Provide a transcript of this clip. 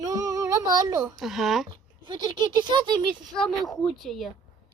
Ну, нормально. Ага. Все-таки 10 місце саме худшее.